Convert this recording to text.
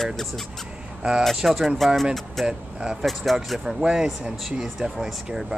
This is a shelter environment that affects dogs different ways, and she is definitely scared by